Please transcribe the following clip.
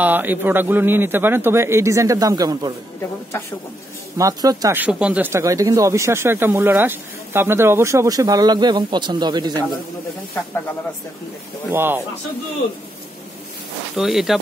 এই প্রোডাক্টগুলো নিয়ে নিতে পারেন। তবে এই ডিজাইনটার দাম কেমন পড়বে? এটা পড়বে 450। মাত্র 450 টাকা। এটা কিন্তু অবিশ্বাস্য একটা মূল্য হ্রাস। তো আপনাদের অবশ্যই অবশ্যই ভালো লাগবে এবং পছন্দ হবে ডিজাইনগুলো। দেখেন চারটা কালার আছে এখন দেখতে পারেন। ওয়াও, তো এটা।